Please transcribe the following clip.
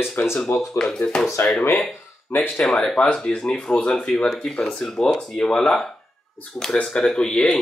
इस pencil box को रख देता हूँ साइड में। नेक्स्ट है हमारे पास Disney frozen fever की पेंसिल बॉक्स, ये वाला। इसको प्रेस करें तो ये।